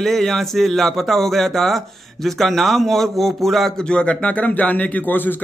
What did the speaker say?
यहाँ से लापता हो गया था, जिसका नाम और वो पूरा जो है घटनाक्रम जानने की कोशिश।